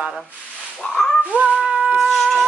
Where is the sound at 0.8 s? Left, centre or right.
Centre.